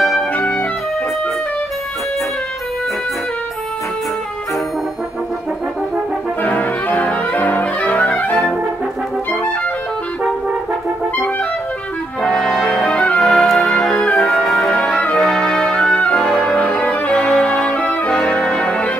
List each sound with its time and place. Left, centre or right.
0.3 s music: left
6.4 s music: left
12.2 s brass instrument: centre
13.2 s music: centre
16.8 s music: left
17.1 s brass instrument: centre
18.6 s music: left